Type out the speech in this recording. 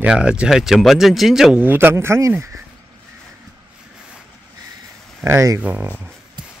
야, 저 전반전 진짜 우당탕이네. 아이고.